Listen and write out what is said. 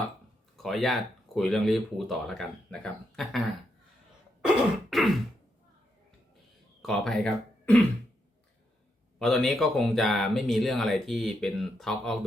ขออนุญาตคุยเรื่องลิเวอร์พูลต่อแล้วกันนะครับ ขออภัยครับ เพราะตอนนี้ก็คงจะไม่มีเรื่องอะไรที่เป็น Talk of